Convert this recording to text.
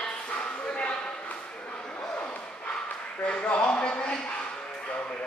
Ready to go home, big man?